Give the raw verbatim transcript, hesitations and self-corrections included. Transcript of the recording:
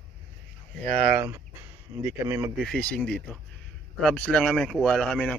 Kaya hindi kami magfi-fishing dito. Crabs lang kami, kuha lang kami ng